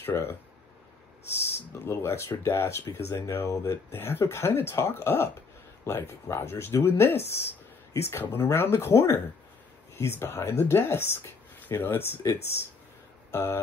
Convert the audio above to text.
Little extra dash because they know that they have to kind of talk up. Like, Roger's doing this. He's coming around the corner. He's behind the desk. You know, it's.